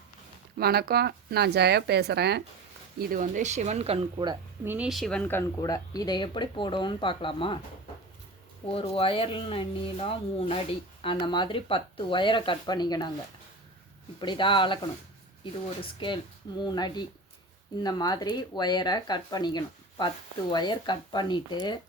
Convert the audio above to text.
வணக்கம், நான் ஜெயா பேசுகிறேன். இது வந்து சிவன் கண் கூடை, மினி சிவன் கண் கூடை. இதை எப்படி போடுவோம்னு பார்க்கலாமா? ஒரு ஒயர் நீளம் 3 அடி, அந்த மாதிரி 10 ஒயரை கட் பண்ணிக்கணுங்க. இப்படி தான் அளக்கணும். இது ஒரு ஸ்கேல், 3 அடி. இந்த மாதிரி ஒயரை கட் பண்ணிக்கணும். 10 ஒயர் கட் பண்ணிவிட்டு.